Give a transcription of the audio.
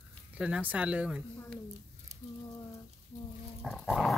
លើណាសាលើមែន?